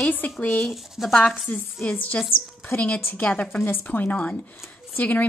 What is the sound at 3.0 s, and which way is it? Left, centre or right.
A woman's voice, left.